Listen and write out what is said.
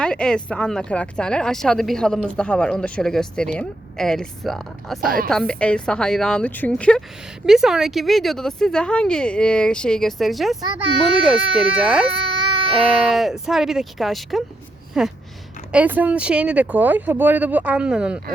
Elsa, Anna karakterler. Aşağıda bir halımız daha var. Onu da şöyle göstereyim. Elsa. Sare tam bir Elsa hayranı çünkü. Bir sonraki videoda da size hangi şeyi göstereceğiz? Bunu göstereceğiz. Sare bir dakika aşkım. Heh. Elsa'nın şeyini de koy. Ha, bu arada bu Anna'nın.